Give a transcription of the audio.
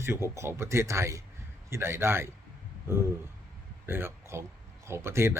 16 ของประเทศไทยที่ไหนได้ เออ นะครับของประเทศไหน